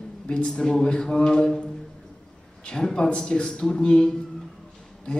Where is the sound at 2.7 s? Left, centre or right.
Centre.